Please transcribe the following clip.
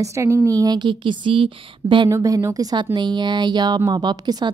Understanding नहीं है कि किसी बहनों बहनों के साथ नहीं है या माँ बाप के साथ।